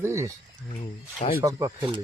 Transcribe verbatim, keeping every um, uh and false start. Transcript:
This তাই সব ফেললি।